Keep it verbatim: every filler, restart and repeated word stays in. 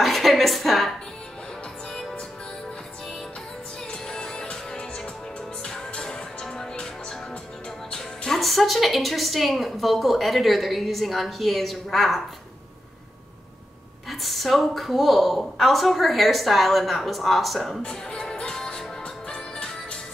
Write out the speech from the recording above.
I missed that. That's such an interesting vocal editor they're using on Hiei's rap. That's so cool. Also, her hairstyle in that was awesome.